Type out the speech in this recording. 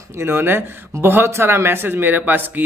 इन्होंने बहुत सारा मैसेज मेरे पास किया।